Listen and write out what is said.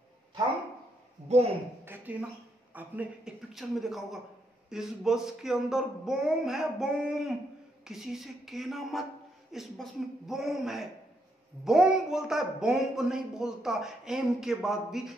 थम, बॉम्ब कहते हैं ना, आपने एक पिक्चर में देखा होगा, इस बस के अंदर बॉम्ब है, बॉम्ब, किसी से कहना मत, इस बस में बॉम्ब है। बॉम्ब बोलता है, बॉम्ब नहीं बोलता। एम के बाद भी।